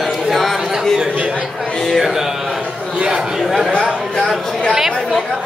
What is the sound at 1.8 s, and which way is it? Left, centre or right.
Music, centre.